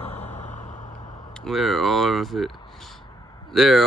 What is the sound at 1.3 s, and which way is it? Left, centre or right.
Speech, centre.